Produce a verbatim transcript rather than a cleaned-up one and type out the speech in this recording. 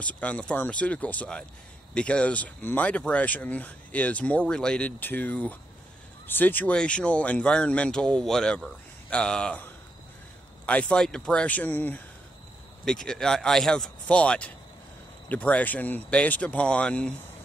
on the pharmaceutical side, because my depression is more related to situational, environmental, whatever. Uh, I fight depression. I have fought depression based upon